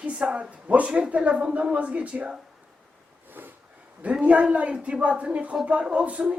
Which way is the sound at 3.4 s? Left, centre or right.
Right.